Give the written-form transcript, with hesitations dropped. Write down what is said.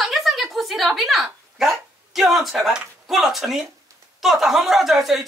संगे संगे खुशी रहबी ना। गाय केहन छै गाय कुलक्षणी तो त हमरा जे छै।